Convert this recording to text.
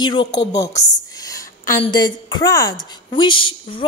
Iroko box, and the crowd which.